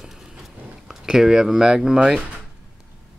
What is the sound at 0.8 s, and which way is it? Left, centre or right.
Speech, centre.